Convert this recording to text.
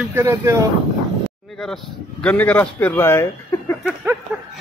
करे थे हो। गन्ने का रस पी रहा है।